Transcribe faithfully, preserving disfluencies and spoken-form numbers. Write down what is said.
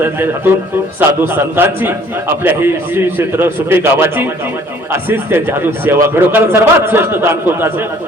त्यांच्या हातून साधू संतांची, आपल्या हे श्री क्षेत्र सुपे गावाची अशीच त्यांच्या हातून सेवा घडो, कारण सर्वात श्रेष्ठ दान कोणतं असेल?